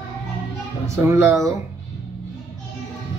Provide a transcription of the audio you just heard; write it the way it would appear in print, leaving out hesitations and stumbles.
Hacia un lado.